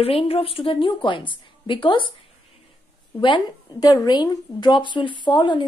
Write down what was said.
Raindrops to the new coins, because when the raindrops will fall on